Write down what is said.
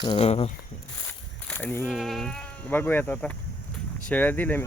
आणि बघूयात आता. शेळ्या दिल्या.